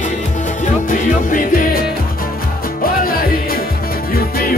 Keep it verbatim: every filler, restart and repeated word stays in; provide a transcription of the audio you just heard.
Juppie, juppie, de. Holla hi, juppie.